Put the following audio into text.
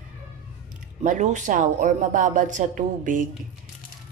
Malusaw or mababad sa tubig.